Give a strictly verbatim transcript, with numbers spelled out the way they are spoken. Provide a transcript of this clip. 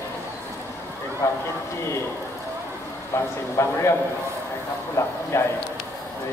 เป็นความคิดที่ บางสิ่งบางเรื่องนะครับผู้หลักผู้ใหญ่ ใน